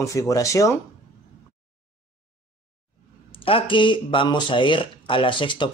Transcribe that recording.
Configuración. Aquí vamos a ir a la sexta